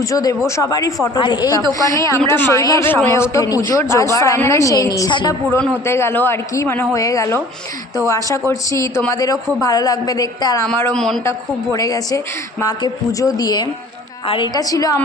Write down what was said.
পুজো দেবো, সবারই ফটো। আর এই দোকানে আমরা সেইভাবে হয়ে ওঠেনি। পুজোর জোগাড় আমরা সেই ইচ্ছাটা পূরণ হতে গেল আর কি, মানে হয়ে গেল। তো আশা করছি তোমাদেরও খুব ভালো লাগবে দেখতে, আর আমারও মনটা খুব ভরে গেছে মাকে পুজো দিয়ে। আর এটা ছিল।